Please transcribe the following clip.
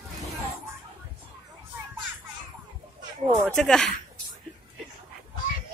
哇，这个。